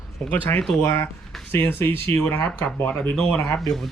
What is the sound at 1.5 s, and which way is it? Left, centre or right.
Speech, left.